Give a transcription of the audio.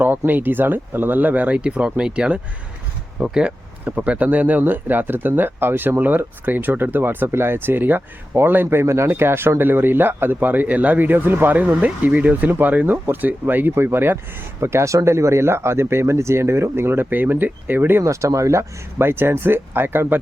Frock nighties ആണ്. നല്ല നല്ല വെറൈറ്റി ഫ്രോക്ക് നൈറ്റിയാണ്. ഓക്കെ, അപ്പോൾ പെട്ടെന്ന് തന്നെ ഒന്ന് രാത്രി തന്നെ ആവശ്യമുള്ളവർ സ്ക്രീൻഷോട്ട് എടുത്ത് വാട്സപ്പിൽ അയച്ചു തരിക. ഓൺലൈൻ പേയ്മെന്റ് ആണ്, cash on delivery ഇല്ല. അത് എല്ലാ വീഡിയോസിലും പറയുന്നുണ്ട്, ഈ വീഡിയോസിലും പറയുന്നു, കുറച്ച് വൈകിപ്പോയി പറയാൻ. ഇപ്പോൾ cash on delivery അല്ല, ആദ്യം പേയ്മെൻറ്റ് ചെയ്യേണ്ടി വരും. നിങ്ങളുടെ പേയ്മെൻറ്റ് എവിടെയും നഷ്ടമാവില്ല. ബൈ ചാൻസ് അയക്കാൻ.